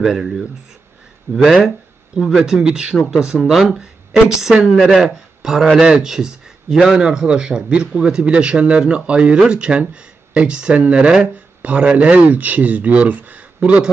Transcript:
Belirliyoruz. Ve kuvvetin bitiş noktasından eksenlere paralel çiz. Yani arkadaşlar bir kuvveti bileşenlerini ayırırken eksenlere paralel çiz diyoruz. Burada.